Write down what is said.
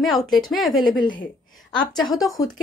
में आउटलेट में अवेलेबल है। आप चाहो तो खुद के।